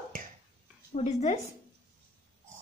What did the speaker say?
What is this?